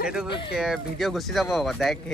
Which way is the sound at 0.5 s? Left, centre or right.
Centre.